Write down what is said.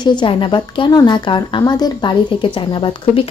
সেই চায়নাবাঁধ। কেন না, কারণ আমাদের বাড়ি থেকে চায়নাবাঁধ খুবই